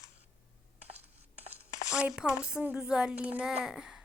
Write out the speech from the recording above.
Ay, Pams'ın güzelliğine.